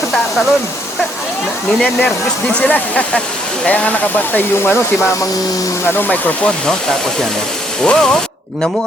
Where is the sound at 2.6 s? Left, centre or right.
Left.